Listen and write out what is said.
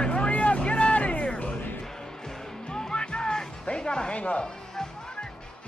Hurry up, get out of here! They gotta hang up.